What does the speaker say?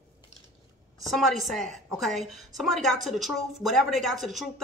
Somebody sad, okay? Somebody got to the truth. Whatever they got to the truth